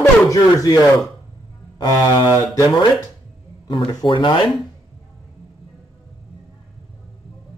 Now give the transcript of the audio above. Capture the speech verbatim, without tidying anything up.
Jersey of uh, Demerit, number to forty-nine.